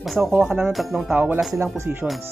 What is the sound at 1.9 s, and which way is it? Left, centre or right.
Speech, right.